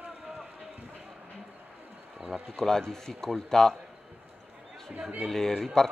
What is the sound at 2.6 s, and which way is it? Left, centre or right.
Speech, centre.